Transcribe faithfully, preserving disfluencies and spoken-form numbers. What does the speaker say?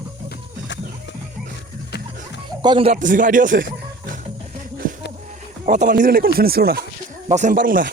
কয় ঘন্টা হাঁটতেছি কোনো আইডিয়া আছে? আমার তো আমার নিজের নিয়ে কনফিডেন্স ছিল না, ভাবছি আমি পারবো না।